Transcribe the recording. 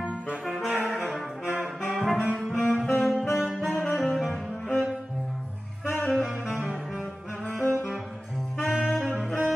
(no speech)